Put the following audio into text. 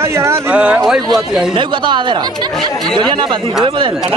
Waigua atĩa hihi? Ndaigua ta wathera. Kĩũria namba 3, wĩ mũtheru?